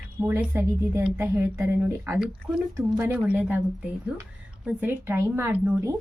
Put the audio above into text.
ಮೂಳೆ ಸವಿದಿದೆ ಅಂತ ಹೇಳ್ತಾರೆ ನೋಡಿ, ಅದಕ್ಕೂ ತುಂಬಾ ಒಳ್ಳೆಯದಾಗುತ್ತೆ ಇದು. ಒಂದ್ಸರಿ ಟ್ರೈ ಮಾಡಿ ನೋಡಿ.